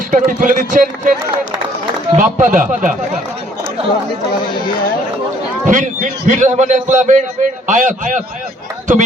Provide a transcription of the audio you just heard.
পুরস্কারটি তুলে দিচ্ছেন বাপ্পাদা। হিট রহমানের ক্লাবের আয়াত, তুমি।